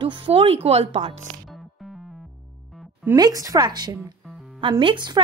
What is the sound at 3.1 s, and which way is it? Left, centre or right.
Speech, right.